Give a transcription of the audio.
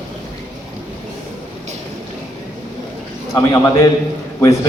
আমি আমাদের ওয়েস্ট।